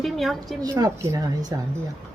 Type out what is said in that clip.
พี่เหมียวจิ้มดู ชอบกินอาหารอีสานพี่อะ